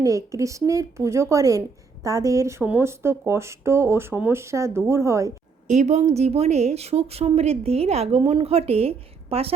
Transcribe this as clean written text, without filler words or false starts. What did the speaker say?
কৃষ্ণের পুজো করেন তাদের সমস্ত কষ্ট ও সমস্যা দূর হয় এবং জীবনে সুখ সমৃদ্ধির আগমন ঘটে।